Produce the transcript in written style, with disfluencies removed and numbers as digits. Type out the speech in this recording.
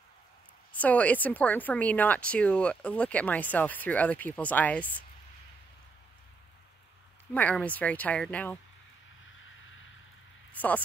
So it's important for me not to look at myself through other people's eyes. My arm is very tired now. It's also